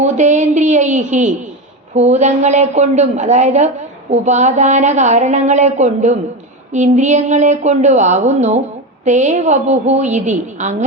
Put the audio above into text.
ഭൂതേന്ദ്രിയൈഹി ഭൂതങ്ങളെ കൊണ്ടും, അതായത് ഉപാദാന കാരണങ്ങളെ കൊണ്ടും ഇന്ദ്രിയങ്ങളെ കൊണ്ടുമാകുന്നു. തേ വപുഹു ഇതി.